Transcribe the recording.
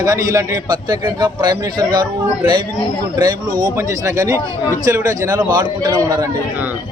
కానీ ఇలాంటి ప్రత్యేకంగా ప్రైమ్ మినిస్టర్ గారు డ్రైవ్లు ఓపెన్ చేసినా కానీ విచ్చలవిడిగా జనాలు వాడుకుంటూనే ఉన్నారండి.